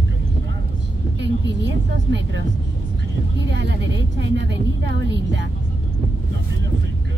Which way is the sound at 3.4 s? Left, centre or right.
Right.